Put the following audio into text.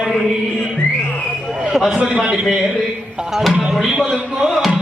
பசுபதி பாண்டி பேரு பொழிவதுக்கோ.